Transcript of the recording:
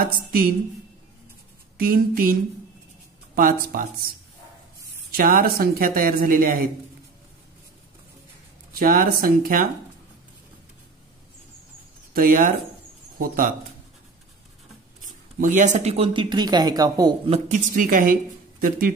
5 3 3 3 5 5, चार संख्या तयार झालेल्या आहेत. चार संख्या तयार होतात. मग यासाठी कोणती ट्रिक आहे का? हो, नक्कीच ट्रिक आहे. तर ती